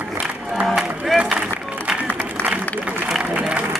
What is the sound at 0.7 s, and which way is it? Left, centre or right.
Music, centre.